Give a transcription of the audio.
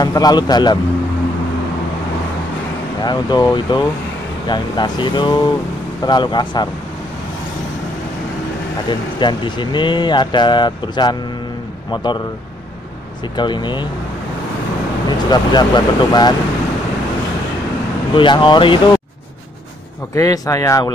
Terlalu dalam ya, untuk itu yang imitasi itu terlalu kasar. Dan di sini ada tulisan motor cycle ini juga bisa buat pedoman. Untuk yang ori itu oke, saya ulang.